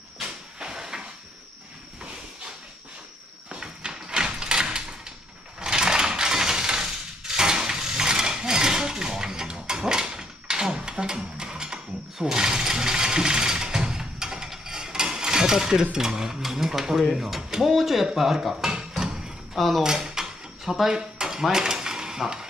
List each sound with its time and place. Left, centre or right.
0.2 s train: right
3.4 s sliding door: right
5.6 s mechanisms: right
12.4 s ratchet: right
17.0 s speech: centre
17.4 s speech: right
17.6 s speech: centre
18.1 s a sound: centre
19.5 s speech: centre
19.8 s speech: centre
20.9 s dishes: centre